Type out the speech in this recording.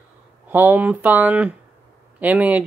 Homfun image.